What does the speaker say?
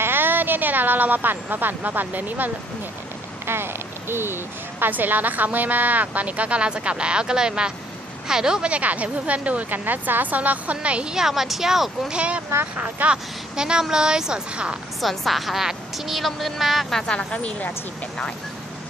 เออเนี่ยเรามาปั่นมาปั่นมาปั่นเรือนี้มาเนี่ยไอ้ ปั่นเสร็จแล้วนะคะเมื่อยมาก ตอนนี้ก็กำลังจะกลับแล้วก็เลยมา ถ่ายรูปบรรยากาศให้เพื่อนๆดูกันนะจ๊ะสำหรับคนไหนที่อยากมาเที่ยวกรุงเทพนะคะ ก็แนะนำเลยสวนสาธารณะที่นี่ร่มรื่นมากนะจ๊ะแล้วก็มีเรือถีบเป็ดน้อย